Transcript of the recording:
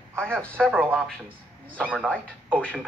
I have several options. Summer night, ocean.